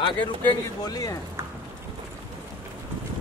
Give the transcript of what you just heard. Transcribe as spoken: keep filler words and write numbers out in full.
आगे रुकेंगी बोली हैं।